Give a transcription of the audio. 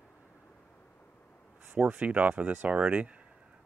4 feet off of this already.